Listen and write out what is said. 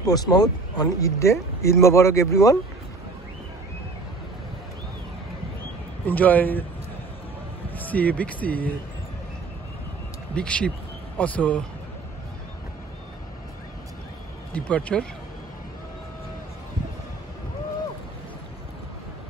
Portsmouth on Eid Day. Eid Mubarak everyone. Enjoy sea, big ship also departure.